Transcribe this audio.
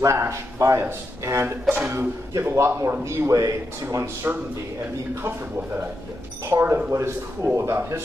Slash bias, and to give a lot more leeway to uncertainty and be comfortable with that idea. Part of what is cool about history.